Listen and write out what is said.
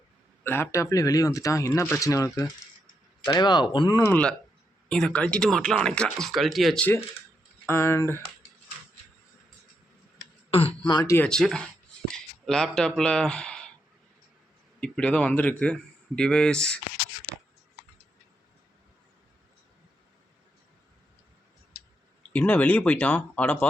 லேப்டாப்லேயே வெளியே வந்துட்டான். என்ன பிரச்சனை உனக்கு தலைவா? ஒன்றும் இல்லை, இதை கழட்டிட்டு மாட்டலாம் நினைக்கிறேன். கழட்டியாச்சு அண்ட் மாட்டியாச்சு. லேப்டாப்பில் இப்படி ஏதோ வந்திருக்கு. டிவைஸ் என்ன வெளியே போயிட்டான்? அடப்பா.